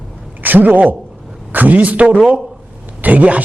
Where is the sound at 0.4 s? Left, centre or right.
Right.